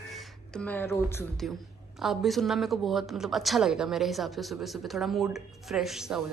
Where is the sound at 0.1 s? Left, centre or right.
Centre.